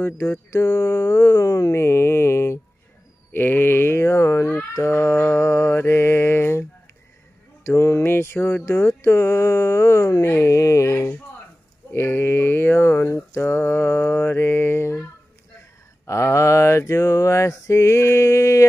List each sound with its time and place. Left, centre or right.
0.0 s speech: left
1.8 s mantra: left
3.3 s sheep: left
4.7 s mantra: left
7.6 s music: left
8.6 s speech: left
10.2 s speech: left
10.5 s a sound: left
16.1 s mantra: left